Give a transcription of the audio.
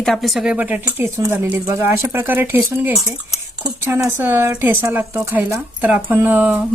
इथे आपले सगळे बटाटे ठेचून झालेले आहेत बघा. अशा प्रकारे ठेसून घ्यायचे. खूप छान असं ठेसा लागतो खायला. तर आपण.